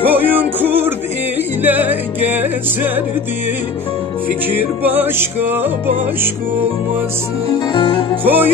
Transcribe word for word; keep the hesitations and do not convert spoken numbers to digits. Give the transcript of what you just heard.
Koyun kurt ile gezerdi, fikir başka başka olmasın. Koyun.